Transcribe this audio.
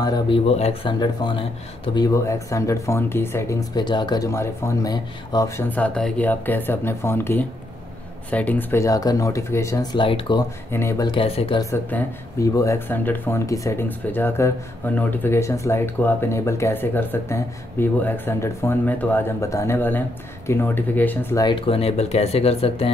हमारा Vivo X100 phone है, तो Vivo X100 phone की सेटिंग्स पे जाकर जो हमारे फ़ोन में ऑप्शंस आता है कि आप कैसे अपने फ़ोन की सेटिंग्स पे जाकर नोटिफिकेशंस लाइट को इनेबल कैसे कर सकते हैं। Vivo X100 phone की सेटिंग्स पे जाकर और नोटिफिकेशंस लाइट को आप इनेबल कैसे कर सकते हैं Vivo X100 phone में, तो आज हम बताने वाले हैं कि नोटिफिकेशंस लाइट को इनेबल कैसे कर सकते हैं।